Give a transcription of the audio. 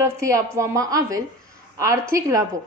તરફથી આપવામાં આવેલ આર્થિક લાભો.